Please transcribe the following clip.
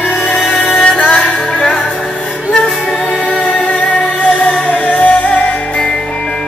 I got no fear.